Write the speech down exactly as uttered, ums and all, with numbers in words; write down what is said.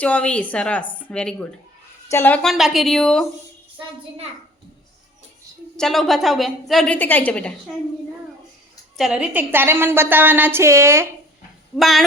ચોવીસ. સરસ, very good. ચલો, હવે કોણ બાકી રહ્યું? સંજના. ચલો, ઊભા થાવ બેન. ચલો રિતિક, આવી જાઓ બેટા. ચલો રિતિક, તારે મને બતાવવાના છે બાણું.